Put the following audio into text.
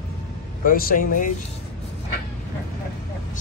Both same age.